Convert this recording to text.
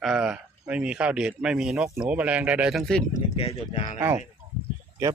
ไม่มีข้าวดีดไม่มีนกหนูแมลงใดๆทั้งสิ้น นี่แกหยดยาอะไร เอ้า แก